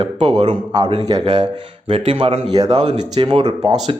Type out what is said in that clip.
எப்போ வரும் அப்படின்னு கேட்க, வெற்றிமாறன் ஏதாவது நிச்சயமாக ஒரு பாசிட்டிவ்.